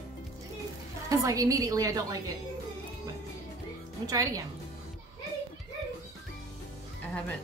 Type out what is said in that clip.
It's like immediately I don't like it. But let me try it again. I haven't.